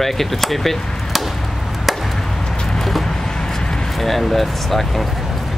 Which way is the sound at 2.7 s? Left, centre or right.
Centre.